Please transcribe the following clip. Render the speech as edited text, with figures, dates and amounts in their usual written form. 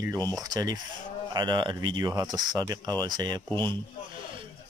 ومختلف على الفيديوهات السابقة، وسيكون.